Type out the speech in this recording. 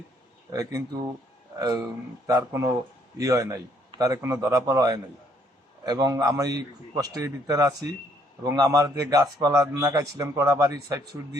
কিন্তু তার কোনো হয় নাই, তার কোনো ধরা পড়া হয় নাই। এবং আমি খুব কষ্টের ভিতরে আছি। এবং আমার যে গাছপালা লাগাইছিলাম কড়া বাড়ির সাইড সুর দিয়ে।